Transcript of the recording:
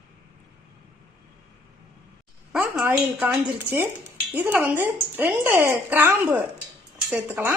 இப்போ ஆயில் காஞ்சிருச்சு. இதில் வந்து 2 கிராம்பு சேர்த்துக்கலாம்.